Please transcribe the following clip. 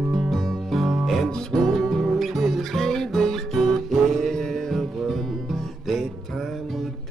And swore with his hand raised to heaven that time would.